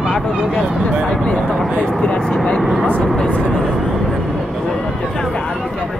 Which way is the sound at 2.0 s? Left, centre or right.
Centre.